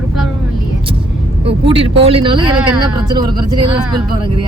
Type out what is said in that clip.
Problem இல்லையே. கூட்டிட்டு போகலினாலும் எனக்கு என்ன பிரச்சனை? ஒரு பிரச்சனை இல்லை, ஸ்கூல் போறேங்கிறியா?